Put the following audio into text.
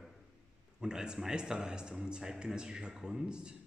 Und als Meisterleistung zeitgenössischer Kunst.